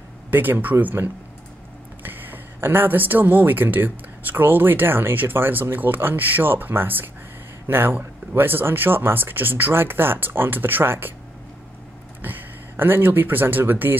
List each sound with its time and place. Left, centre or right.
0.3 s speech: right
12.2 s speech: right